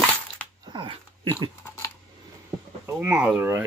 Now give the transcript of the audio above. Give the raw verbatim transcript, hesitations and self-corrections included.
Ah. Old Mauser right.